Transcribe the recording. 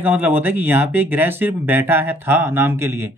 का मतलब होता है कि यहाँ पे ग्रह सिर्फ बैठा है था नाम के लिए।